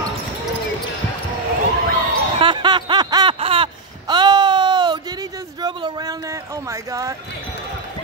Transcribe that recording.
Oh, did he just dribble around that? Oh my God.